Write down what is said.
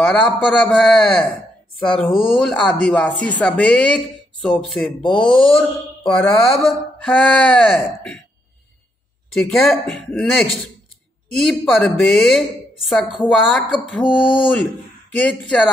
बड़ा परब है। सरहुल आदिवासी सबेक सबसे बोर परब है। ठीक है, नेक्स्ट, ई परबे सखुआक फूल के चढ़।